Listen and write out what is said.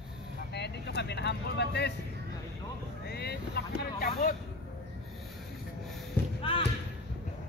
Pakai itu kami hampul batis. Itu. Belakang cabut. Nah.